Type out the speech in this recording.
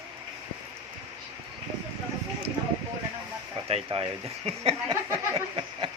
Patay tayo dyan.